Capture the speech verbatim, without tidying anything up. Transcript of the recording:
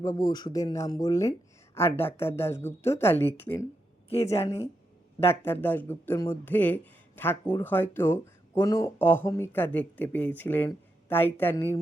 বাবু ওষুধের নাম বললেন আর ডাক্তার দাশগুপ্ত তা লিখলেন। কে জানে, ডাক্তার দাশগুপ্তর মধ্যে ঠাকুর হয়তো কোনো অহমিকা দেখতে পেয়েছিলেন, তাই তার।